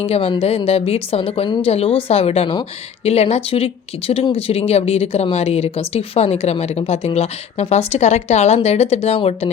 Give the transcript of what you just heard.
நீங்கள் வந்து இந்த பீட்ஸை வந்து கொஞ்சம் லூஸாக விடணும். இல்லைன்னா சுருங்கி சுருங்கி அப்படி இருக்கிற மாதிரி இருக்கும், ஸ்டிஃபாக நிற்கிற மாதிரி இருக்கும். பார்த்தீங்களா? நான் ஃபஸ்ட்டு கரெக்டாக அளந்து எடுத்துகிட்டு தான் ஒட்டினேன்.